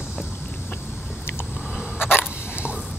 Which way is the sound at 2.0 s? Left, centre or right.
Left.